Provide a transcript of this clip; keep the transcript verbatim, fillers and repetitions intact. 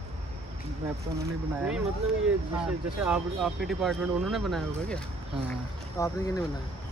Map तो उन्होंने बनाया। नहीं मतलब ये जैसे जैसे आप आपके डिपार्टमेंट उन्होंने बनाया होगा क्या? हाँ। तो आपने क्यों नहीं बनाया?